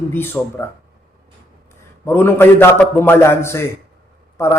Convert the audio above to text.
Hindi sobra. Marunong kayo dapat bumalanse para